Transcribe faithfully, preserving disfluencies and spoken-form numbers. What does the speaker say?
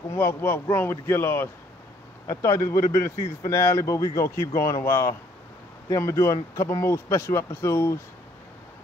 Welcome, welcome, welcome. Growing with the Gillards. I thought this would have been a season finale, but we gonna keep going a while. Then I'm gonna do a couple more special episodes.